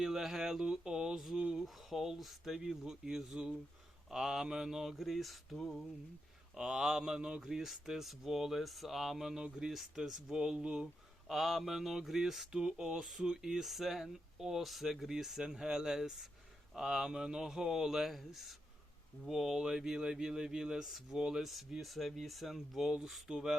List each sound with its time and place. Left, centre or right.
0.0 s speech: centre
0.6 s speech: centre
1.5 s speech: centre
6.6 s speech: centre
11.3 s speech: centre